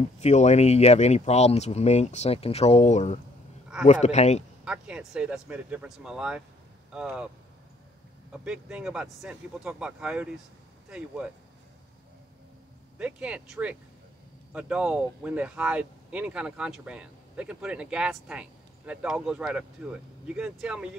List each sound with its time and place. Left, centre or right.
0.2 s speech: left
4.6 s speech: centre
8.3 s speech: centre
12.9 s speech: centre